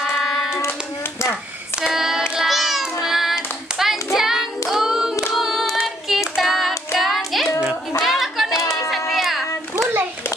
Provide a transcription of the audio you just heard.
Nah. Selamat panjang umur kita kan. Eh, dia lah kau ni, Satria. Boleh.